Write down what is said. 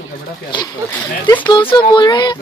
This slow slow बोल रहा है।